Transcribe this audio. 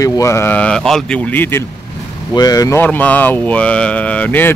والدي وليدل ونورما ونت.